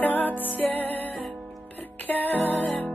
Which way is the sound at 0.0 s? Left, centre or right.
Left.